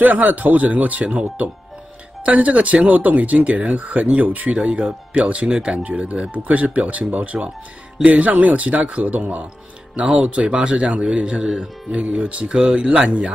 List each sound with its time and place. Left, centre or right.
0.0 s speech: right; by 5.9 s centre
5.9 s speech: right